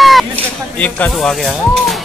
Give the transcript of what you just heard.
एक का तो आ गया है।